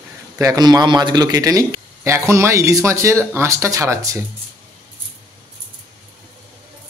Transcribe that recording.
তো এখন মা মাছগুলো কেটে নিক। এখন মা ইলিশ মাছের আঁশটা ছাড়াচ্ছে।